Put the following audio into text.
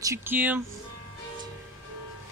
Чики.